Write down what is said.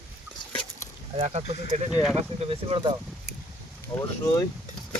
আর আকাশ প্রচুর কেটেছে, আকাশ একটু বেশি করে দাও। অবশ্যই।